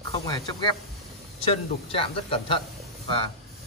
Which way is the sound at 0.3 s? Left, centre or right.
Centre.